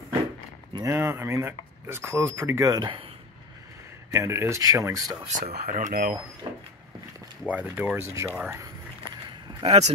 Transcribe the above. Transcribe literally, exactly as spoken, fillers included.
Yeah, I mean, that is closed pretty good. And it is chilling stuff, so I don't know why the door is ajar. That's